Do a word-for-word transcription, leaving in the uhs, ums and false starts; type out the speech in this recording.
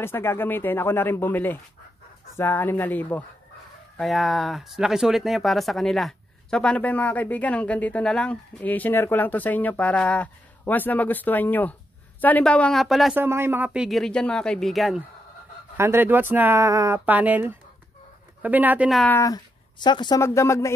Na gagamitin, ako na rin bumili sa anim na libo. Kaya laki sulit na yun para sa kanila. So paano ba yung mga kaibigan, hanggang dito na lang. I-share ko lang to sa inyo para once na magustuhan nyo. So halimbawa nga pala sa mga mga piggery dyan mga kaibigan, one hundred watts na panel. Sabi natin na sa, sa magdamag na